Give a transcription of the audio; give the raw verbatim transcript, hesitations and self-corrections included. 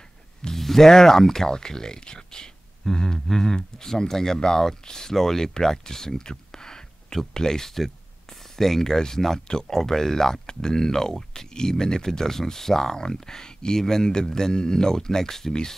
There I'm calculated. Mm-hmm, mm-hmm. Something about slowly practicing to, to place the fingers not to overlap the note, even if it doesn't sound, even if the note next to me.